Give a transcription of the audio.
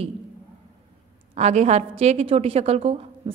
आगे हर्फ चे की छोटी शक्ल को।